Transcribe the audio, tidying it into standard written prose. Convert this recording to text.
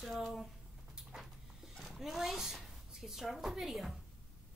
So, anyways, let's get started with the video.